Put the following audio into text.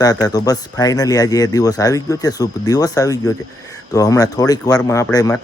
હતા. તો બસ ફાઇનલી આજે એ દિવસ આવી ગયો છે, શુભ દિવસ આવી ગયો છે. તો હમણાં થોડીક વારમાં આપણે.